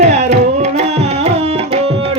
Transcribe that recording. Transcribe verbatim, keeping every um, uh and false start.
அருணாங்கோடி.